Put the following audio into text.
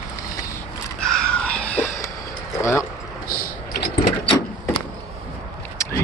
Well,